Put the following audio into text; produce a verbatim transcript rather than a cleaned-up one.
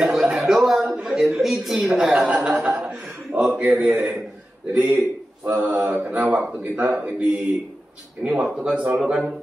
Lega doang, N T C nah. Oke deh. Jadi eh, karena waktu kita di ini waktu kan selalu kan.